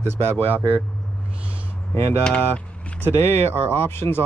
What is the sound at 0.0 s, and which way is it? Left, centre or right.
Speech, right.